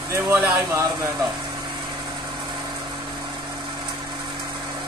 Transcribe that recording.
ഇതേപോലെ ആയി മാറുന്നത് കേട്ടോ.